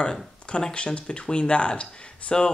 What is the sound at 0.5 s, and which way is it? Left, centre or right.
Speech, left.